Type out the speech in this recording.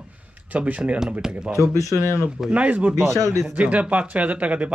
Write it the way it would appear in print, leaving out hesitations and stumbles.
2499 টাকা পাওয়া যাবে। 2499। নাইস বুট, বিশাল ডিসকাউন্ট, যেটা 5-6 হাজার টাকা দিয়ে।